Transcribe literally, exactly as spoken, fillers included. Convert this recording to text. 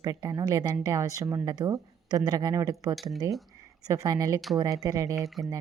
పెట్టాను, లేదంటే అవసరం ఉండదు, తొందరగానే ఉడికిపోతుంది. సో ఫైనల్లీ కూర అయితే రెడీ అయిపోయింది.